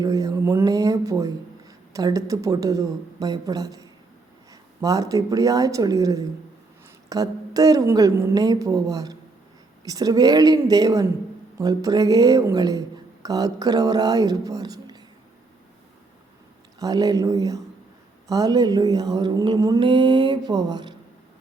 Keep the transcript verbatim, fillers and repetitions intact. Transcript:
முன்னே போய் தடுத்து போட்டதோ பயப்படாதே. வார்த்தை இப்படியாய் சொல்கிறது, கர்த்தர் உங்கள் முன்னே போவார், இஸ்ரவேலின் தேவன் உங்கள் பிறகே உங்களை காக்கிறவராய் இருப்பார் சொல்லி. அல்லேலூயா, அல்லேலூயா. அவர் உங்கள் முன்னே போவார்.